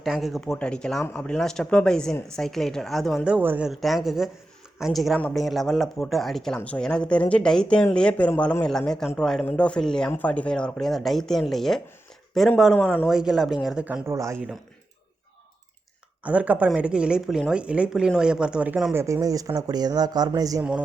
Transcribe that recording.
டேங்குக்கு போட்டு அடிக்கலாம். அப்படின்னா ஸ்ட்ரெப்டோமைசின் சைக்லேட்டட் அது வந்து ஒரு டேங்குக்கு 5 கிராம் அப்படிங்கிற லெவலில் போட்டு அடிக்கலாம். ஸோ எனக்கு தெரிஞ்சு டைத்தேன்லேயே பெரும்பாலும் எல்லாமே கண்ட்ரோல் ஆகிடும். இண்டோஃபில் M45 வரக்கூடிய அந்த டைத்தேன்லேயே பெரும்பாலுமான நோய்கள் அப்படிங்கிறது கண்ட்ரோல் ஆகிடும். அதற்கப்புறமேட்டுக்கு இலைப்புள்ளி நோய். இலைப்புள்ளி நோயை பொறுத்த வரைக்கும் நம்ம எப்பயுமே யூஸ் பண்ணக்கூடியது தான் கார்பனேசியம் மோனோ.